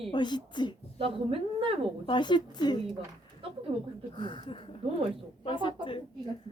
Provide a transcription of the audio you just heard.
맛있지? 나 그거 맨날 먹어. 진짜. 맛있지? 오이밥. 떡볶이 먹고 싶을 때 그거 너무 맛있어. 맛있지?